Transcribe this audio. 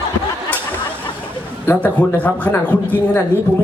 แล้วแต่คุณนะครับ ขนาดคุณกินขนาดนี้ผม